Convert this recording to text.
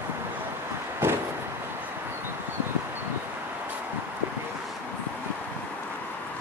(no speech)